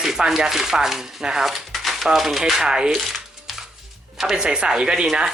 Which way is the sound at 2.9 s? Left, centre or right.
Centre.